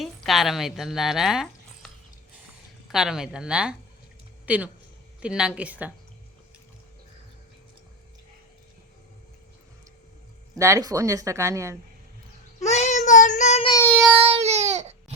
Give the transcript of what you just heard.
కారం అవుతుందారా? కారం అవుతుందా? తిను, తిన్నాక ఇస్తా. డాడీకి ఫోన్ చేస్తా కానీ.